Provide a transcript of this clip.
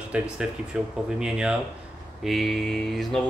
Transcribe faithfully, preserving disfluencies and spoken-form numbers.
Te listewki wziął, powymieniał i znowu.